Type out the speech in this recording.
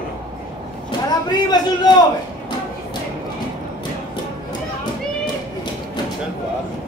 Alla prima sul 9!